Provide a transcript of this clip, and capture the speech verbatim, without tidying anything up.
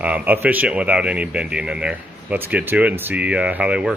Um, efficient without any bending in there. Let's get to it and see uh, how they work.